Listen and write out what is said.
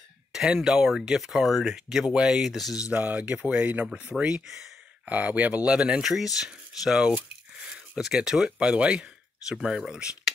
$10 gift card giveaway. This is giveaway number 3. We have 11 entries, so let's get to it. By the way, Super Mario Brothers.